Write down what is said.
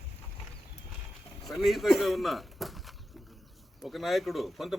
సన్నిహితంగా ఉన్న ఒక నాయకుడు కొంత.